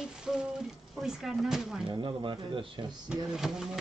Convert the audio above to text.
Food. Oh, he's got another one. Yeah, another one after this, yeah. Yeah, there's one more.